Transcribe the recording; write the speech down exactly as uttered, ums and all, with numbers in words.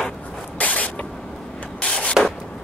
(no speech)